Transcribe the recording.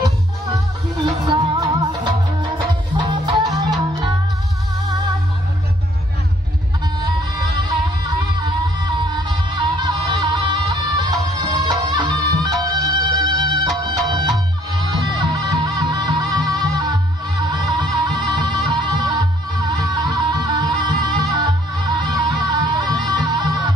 Bisa urip bebarengan.